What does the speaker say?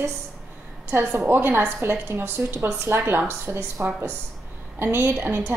Tells of organized collecting of suitable slag lumps for this purpose, a need and